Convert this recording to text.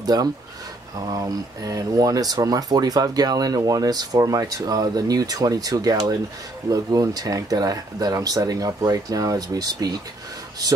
Them. And one is for my 45 gallon and one is for my the new 22 gallon lagoon tank that I'm setting up right now as we speak.